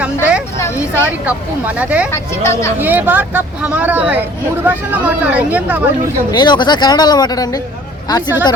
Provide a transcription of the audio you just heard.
నమ్దే, ఈసారి కప్పు మనదే. ఏ bar cup హమారా high. మూడు భాషల్లో మాట్లాడా, ఇంకేం కావాలి మీకు? నేను ఒకసారి కన్నడలో మాట్లాడండి. ఆర్సీబీ.